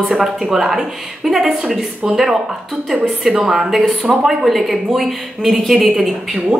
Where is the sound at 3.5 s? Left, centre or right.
Centre.